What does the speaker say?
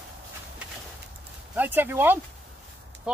Right everyone,